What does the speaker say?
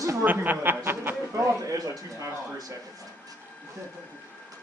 Is working really nicely. It fell off the edge like two times in 3 seconds.